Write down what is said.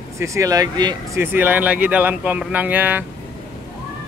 Sisi lain lagi dalam kolam renangnya.